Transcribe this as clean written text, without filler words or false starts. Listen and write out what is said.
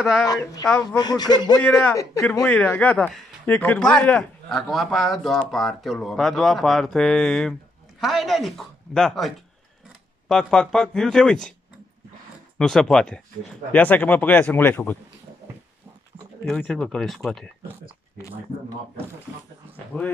Gata, am făcut cârmuirea, gata. E cârmuirea. Acum pe a doua parte o luăm. Pe a doua parte. Hai, Nenicu. Da. Uite. Pac, pac, pac, nu te uiți. Nu se poate. Ia stai că mă păcălească cum le-ai făcut. Ia uite-l, bă, că le scoate. Băi,